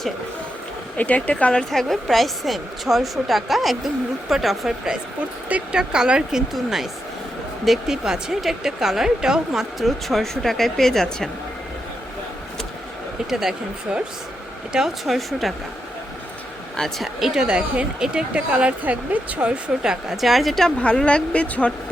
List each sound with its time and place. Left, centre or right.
0.9 s speech: left
1.7 s a woman's voice: centre
5.7 s a woman's voice: centre
9.8 s a woman's voice: centre
13.3 s a woman's voice: centre
17.0 s a woman's voice: centre
18.5 s speech: right
19.8 s a woman's voice: centre
20.7 s speech: centre